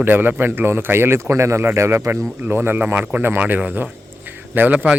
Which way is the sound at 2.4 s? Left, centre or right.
Right.